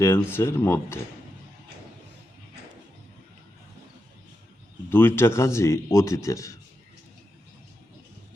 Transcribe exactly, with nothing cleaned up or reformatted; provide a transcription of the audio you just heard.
টেন্সের মধ্যে দুইটা কাজই অতীতের।